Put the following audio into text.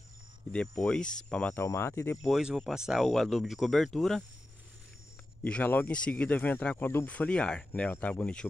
E depois, para matar o mato, e depois eu vou passar o adubo de cobertura. E já logo em seguida eu vou entrar com adubo foliar, né? Ó, tá bonitinho.